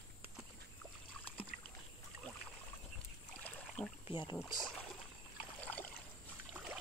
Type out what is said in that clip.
Piarotsy.